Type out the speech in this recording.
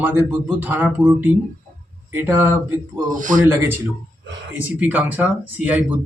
আমাদের বুদবুদ থানার পুরো টিম এটা করে লেগেছিল। ACP Kanksa, CI.